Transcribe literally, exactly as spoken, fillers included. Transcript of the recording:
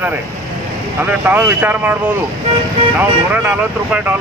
ಅಂದರೆ ತಾವು ವಿಚಾರ ಮಾಡ್ಬೋದು, ನಾವು ನೂರ ನಲ್ವತ್ತು ರೂಪಾಯಿ ಡಾಲರ್.